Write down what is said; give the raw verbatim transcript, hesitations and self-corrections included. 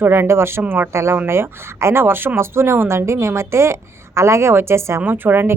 చూడండి వర్షం వాటర్ ఎలా ఉన్నాయో. అయినా వర్షం వస్తూనే ఉందండి. మేమైతే అలాగే వచ్చేసాము. చూడండి.